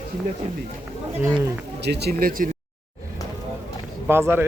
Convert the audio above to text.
চিল্লা চিল্লি, যে চিল্লা চিল্লি বাজারে।